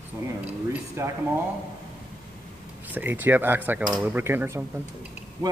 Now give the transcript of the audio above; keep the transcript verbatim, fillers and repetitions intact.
So I'm gonna restack them all. So A T F acts like a lubricant or something?